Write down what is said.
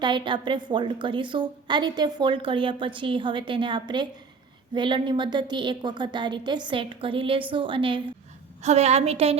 Tight આપણે fold કરીશું. આ રીતે ફોલ્ડ કર્યા પછી હવે તેને આપણે વેલણની મદદથી એક વખત આ રીતે સેટ કરી લેશું અને હવે આ મીઠાઈને.